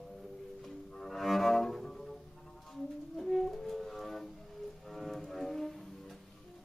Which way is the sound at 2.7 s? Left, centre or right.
Centre.